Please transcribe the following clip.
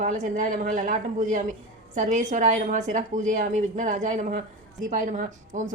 బాలచంద్రాయ నమః లలాటం పూజయామి. సర్వేశ్వరాయ నమః శిరః పూజయామి. విఘ్నరాజాయ నమః దీపాయ నమః. ఓం.